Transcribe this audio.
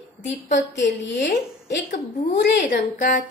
दीपक के लिए एक भूरे रंग का।